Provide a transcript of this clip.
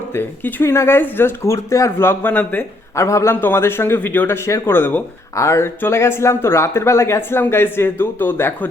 কিছুই না guys, just ঘুরতে আর ভ্লগ বানাতে। আর ভাবলাম তোমাদের সঙ্গে ভিডিওটা শেয়ার করে দেবো। আর চলে গেছিলাম তো রাতের বেলা গেছিলাম গাইজ যেহেতু, তো দেখো।